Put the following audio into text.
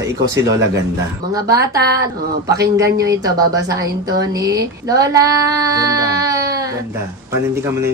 Ikaw si Lola Ganda. Mga bata, oh, pakinggan nyo ito. Babasahin to ni Lola. Ganda. Ganda. Panindigan mo na.